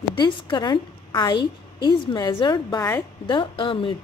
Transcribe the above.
This current I is measured by the ammeter.